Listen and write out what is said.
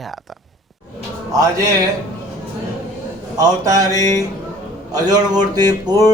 હતા. આજે અવતારી અજોડ મૂર્તિ પૂર્ણ.